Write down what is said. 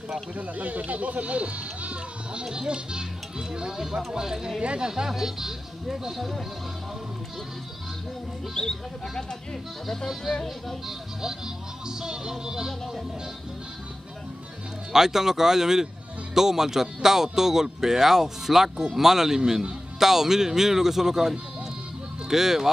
Ahí están los caballos, miren. Todo maltratado, todo golpeado, flaco, mal alimentado. Miren, miren lo que son los caballos. Qué va.